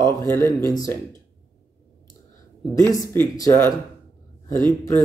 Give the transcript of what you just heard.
Of Helen Vincent. This picture represents.